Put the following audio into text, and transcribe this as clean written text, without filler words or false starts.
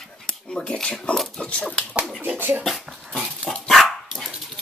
I'm gonna get you. I'm gonna get you. I'm gonna get you.